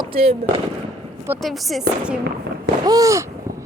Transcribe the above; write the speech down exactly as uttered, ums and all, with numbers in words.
Tym. Po tym wszystkim. O!